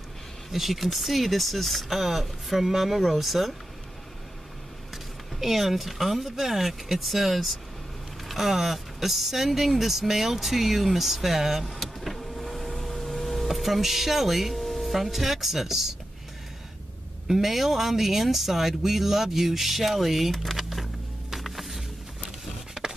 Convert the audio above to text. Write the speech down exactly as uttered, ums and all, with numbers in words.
As you can see, this is uh, from Mama Rosa. And on the back, it says, uh, sending this mail to you, Miss Fab, from Shelley from Texas. Mail on the inside, we love you, Shelley.